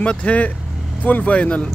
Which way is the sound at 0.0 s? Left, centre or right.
Centre.